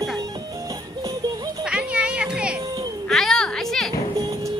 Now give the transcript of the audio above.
पानी आइयासे। आयो, आइसे।